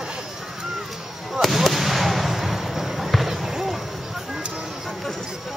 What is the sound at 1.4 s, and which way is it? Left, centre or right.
Fireworks, centre.